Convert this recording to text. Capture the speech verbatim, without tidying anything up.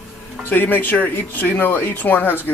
So you make sure each, you know, each one has